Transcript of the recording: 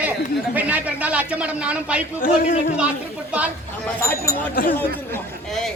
பெண்ணாய் பிறந்தால் அச்சமடம் நானும் பைப்பு போட்டு நெட்டு வாசல் ஃபுட்பால். நம்ம டாக்டர் மோட்டர் எல்லாம் வச்சிருக்கோம். ஏய்.